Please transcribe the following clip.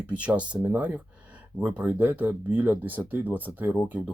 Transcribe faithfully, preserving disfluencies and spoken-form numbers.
Під час семінарів ви пройдете біля десяти-двадцяти років.